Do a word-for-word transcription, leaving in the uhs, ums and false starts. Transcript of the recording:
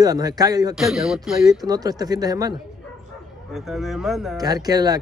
No se cague, dijo aquel, ya vamos a tener una ayudita nosotros este fin de semana. Esta semana. Que que la